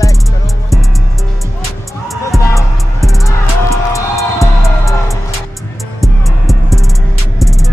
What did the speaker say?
Back.